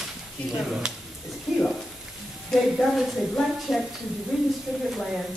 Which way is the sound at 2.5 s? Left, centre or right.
Centre.